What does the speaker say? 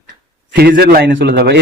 সিরিজের লাইনে চলে যাবে।